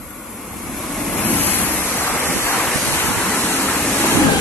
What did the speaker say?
(no speech)